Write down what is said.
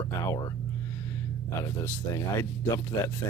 Hour out of this thing. I dumped that thing.